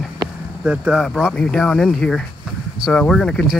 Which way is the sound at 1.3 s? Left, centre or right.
Centre.